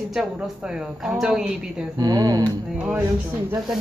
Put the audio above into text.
진짜 울었어요. 감정이입이 돼서. 네, 아, 역시 이 작가님.